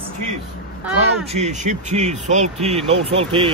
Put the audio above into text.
Cheese. Cow cheese, sheep cheese, salty, no salty.